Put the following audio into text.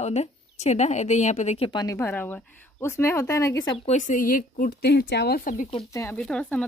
उधर छेदा, इधर यहाँ पे देखिए पानी भरा हुआ है। उसमें होता है ना कि सबको इसे ये कूटते हैं, चावल सब भी कूटते हैं। अभी थोड़ा सा।